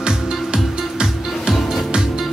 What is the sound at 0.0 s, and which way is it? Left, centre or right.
Music, right.